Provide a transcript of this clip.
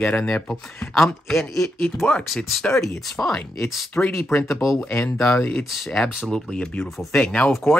Get a nipple. And it works. It's sturdy. It's fine. It's 3D printable, and it's absolutely a beautiful thing. Now, of course,